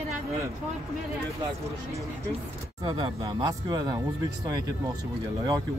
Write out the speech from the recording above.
Choy qilib beryapti. Biletlar ko'rishingiz mumkin. Krasnodardan, Moskvadan O'zbekistonga ketmoqchi bo'lganlar yoki.